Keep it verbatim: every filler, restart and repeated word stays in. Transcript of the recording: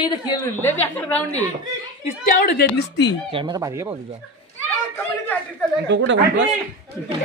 इथं खेळ लय बेकार ग्राउंड आहे, नुसती आवडत आहेत नुसती. कॅमेरा भारी आहे भाऊ तुझा. तो कुठे?